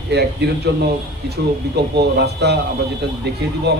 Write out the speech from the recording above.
একদিনের জন্য কিছু বিকল্প রাস্তা আমরা যেটা দেখিয়ে দিব।